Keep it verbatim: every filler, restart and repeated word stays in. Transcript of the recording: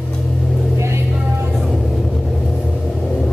Get it, girls.